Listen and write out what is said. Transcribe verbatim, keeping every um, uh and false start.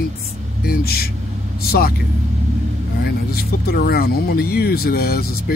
Inch socket. All right, and I just flipped it around. What I'm gonna use it as is